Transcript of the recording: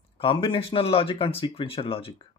Combinational logic and sequential logic.